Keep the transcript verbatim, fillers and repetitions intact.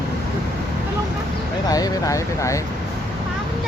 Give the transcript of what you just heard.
ไปลงนะ ไปไหนไปไหนไปไหน ฟ้ามัน